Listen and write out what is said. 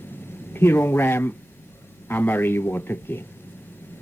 ที่โรงแรม อมารีวอเตอร์เกต